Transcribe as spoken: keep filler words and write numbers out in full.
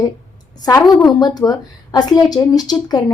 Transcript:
सार्वभौमत्व असल्याचे निश्चित करण्यात.